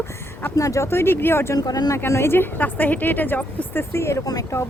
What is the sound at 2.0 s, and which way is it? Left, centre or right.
A woman's voice, left.